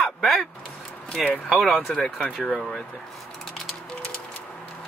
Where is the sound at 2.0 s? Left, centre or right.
Centre.